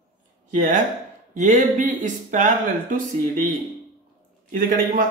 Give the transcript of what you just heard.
Here AB is parallel to CD. இது கிடைக்குமா?